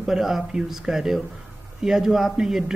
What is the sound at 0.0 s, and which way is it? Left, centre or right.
A man's voice, centre.